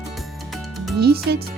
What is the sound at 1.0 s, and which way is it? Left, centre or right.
Speech, right.